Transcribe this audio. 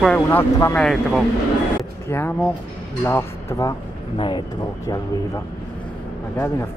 Un'altra metro. Aspettiamo l'altra metro che arriva. Magari nel